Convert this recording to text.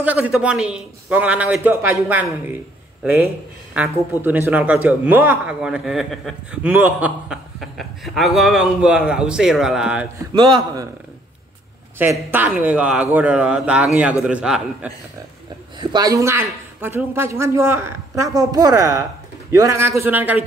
Aku ditemoni wong lanang wedok payungan iki. Le, aku putune Sunan Kalijaga. Moh aku ngene. Moh. Aku ngomong moh, gak usir malah. Moh. Setan kowe kok aku tangi aku terusan. Payungan, padahal payungan yo ora apa-apa ora. Yo ora ngaku Sunan.